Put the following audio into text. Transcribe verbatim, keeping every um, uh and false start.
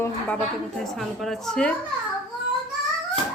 বাবাকে কোথায় স্নান করাচ্ছে।